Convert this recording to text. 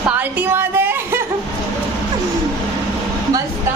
पार्टीमध्ये मस्त.